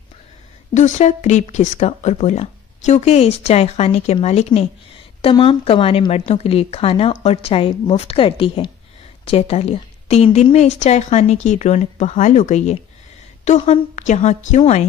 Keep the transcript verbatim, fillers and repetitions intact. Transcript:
दूसरा करीब खिसका और बोला, क्योंकि इस चाय खाने के मालिक ने तमाम कंवारे मर्दों के लिए खाना और चाय मुफ्त कर दी है। चैतालिया, तीन दिन में इस चाय खाने की रौनक बहाल हो गई है, तो हम यहाँ क्यों आए?